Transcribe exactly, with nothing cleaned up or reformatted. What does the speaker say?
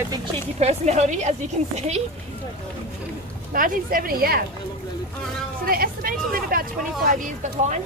Big cheeky personality, as you can see. nineteen seventy, yeah. So they're estimated to live about twenty-five years, but lions